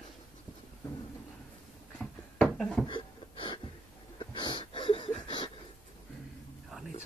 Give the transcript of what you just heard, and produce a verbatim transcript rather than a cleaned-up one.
I need